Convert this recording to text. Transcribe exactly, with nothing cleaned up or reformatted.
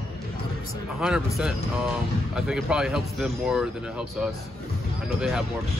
A hundred percent. Um, I think it probably helps them more than it helps us. I know they have more.